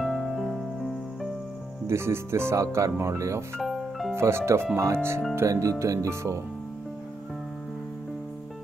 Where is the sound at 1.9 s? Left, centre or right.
Right.